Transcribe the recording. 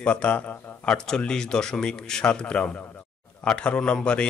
পাতা 48.7 গ্রাম। 18 নম্বরে।